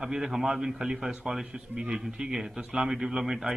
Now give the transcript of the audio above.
अब ये हमाद बिन खलीफा स्कॉलरशिप्स भी है, ठीक है। तो इस्लामिक डेवलपमेंट।